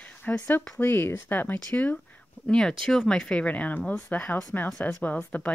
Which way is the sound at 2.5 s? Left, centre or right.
Centre.